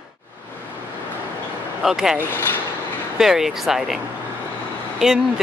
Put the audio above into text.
Okay, very exciting. In